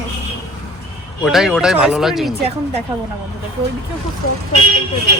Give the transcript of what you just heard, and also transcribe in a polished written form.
ওটাই ভালো লাগছে কিন্তু। এখন দেখাবো না বন্ধুদেরকে, ওইদিকেও খুব সফট সফট টাইপের।